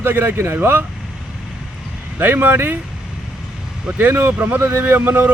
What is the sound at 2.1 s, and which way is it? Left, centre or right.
Speech, right.